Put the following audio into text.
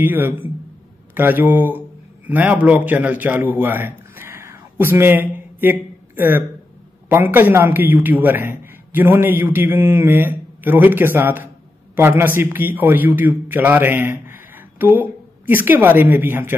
का जो नया ब्लॉग चैनल चालू हुआ है उसमें एक पंकज नाम के यूट्यूबर हैं जिन्होंने यूट्यूबिंग में रोहित के साथ पार्टनरशिप की और यूट्यूब चला रहे हैं। तो इसके बारे में भी हम।